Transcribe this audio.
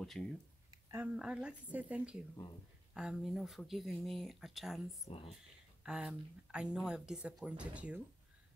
Watching you. I'd like to say thank you, for giving me a chance. I know I've disappointed you.